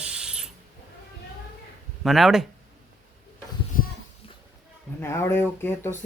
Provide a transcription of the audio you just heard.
મને આવડે? મને આવડે એવું કહેતો.